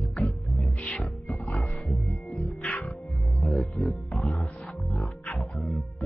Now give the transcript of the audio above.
Udobno sa Bref omogući novo Bref Natural.